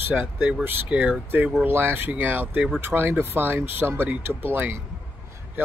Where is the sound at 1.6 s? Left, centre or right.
Right.